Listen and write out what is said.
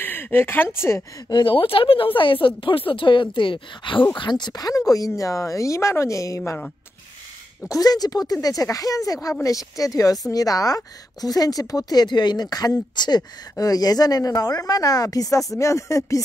예, 간츠. 오늘 짧은 영상에서 벌써 저희한테 아우 간츠 파는 거 있냐. 2만원이에요. 2만원. 9cm 포트인데 제가 하얀색 화분에 식재되었습니다. 9cm 포트에 되어 있는 간츠. 예전에는 얼마나 비쌌으면.